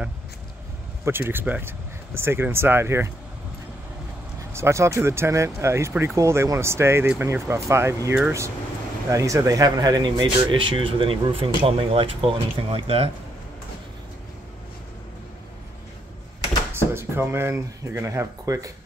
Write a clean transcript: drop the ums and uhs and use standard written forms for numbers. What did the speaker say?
What you'd expect. Let's take it inside here. So I talked to the tenant. He's pretty cool. They want to stay. They've been here for about 5 years. He said they haven't had any major issues with any roofing, plumbing, electrical, anything like that. So as you come in, you're going to have a quick